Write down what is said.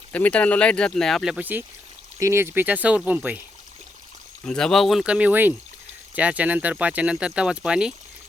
तर मित्रांनो, लाईट जात नाही. आपल्यापाशी 3 HPचा सौर पंप आहे. जेव्हा ऊन कमी होईन 4च्या नंतर, 5च्या नंतर, तेव्हाच पाणी.